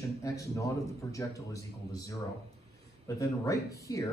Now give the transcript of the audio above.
X naught of the projectile is equal to 0. But then right here,